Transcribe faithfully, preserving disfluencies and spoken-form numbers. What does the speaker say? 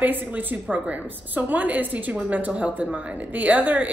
Basically two programs. So one is teaching with mental health in mind. The other